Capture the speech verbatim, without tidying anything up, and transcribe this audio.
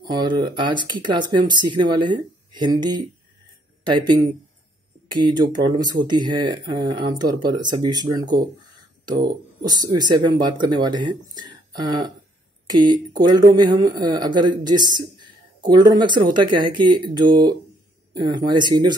और आज की क्लास में हम सीखने वाले हैं हिंदी टाइपिंग की जो प्रॉब्लम्स होती है आमतौर पर सभी स्टूडेंट को, तो उस विषय पे हम बात करने वाले हैं कि कोरल ड्रॉ में हम अगर जिस कोरल ड्रॉ में अक्सर होता क्या है कि जो हमारे सीनियर्स।